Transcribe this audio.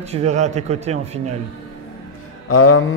Tu verras à tes côtés en finale?